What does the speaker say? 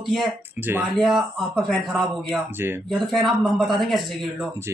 होती है, मान लिया आपका फैन खराब हो गया जी, या तो फैन आप हम बता देंगे ऐसे गिर लो।